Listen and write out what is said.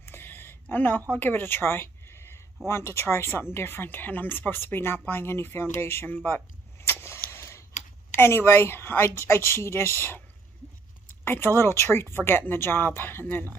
I don't know. I'll give it a try. I want to try something different, and I'm supposed to be not buying any foundation, but anyway, I cheated. It's a little treat for getting the job, and then